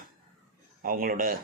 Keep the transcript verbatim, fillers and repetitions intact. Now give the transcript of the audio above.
அவங்களோட.